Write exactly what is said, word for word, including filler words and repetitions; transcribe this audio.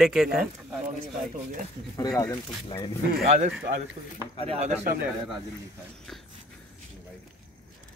Cake है। अरे राजन को खिलाए नहीं। आदर्श आदर्श को अरे आदर्श सामने राजन नहीं खाए।